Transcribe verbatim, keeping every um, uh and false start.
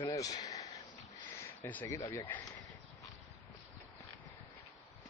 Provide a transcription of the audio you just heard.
Enseguida bien.